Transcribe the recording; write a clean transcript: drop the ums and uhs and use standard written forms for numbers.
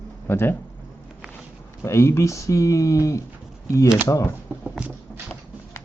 맞아요? ABCE에서.